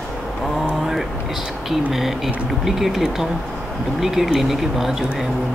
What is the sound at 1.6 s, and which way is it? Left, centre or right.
Speech, centre.